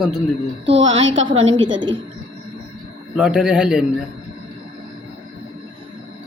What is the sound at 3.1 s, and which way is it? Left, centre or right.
Speech, centre.